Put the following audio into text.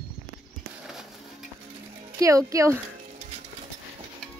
के हो के हो?